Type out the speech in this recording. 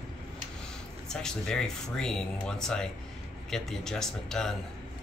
It's actually very freeing once I get the adjustment done.